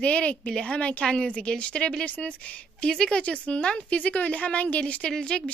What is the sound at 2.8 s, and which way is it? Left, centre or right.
Speech, left.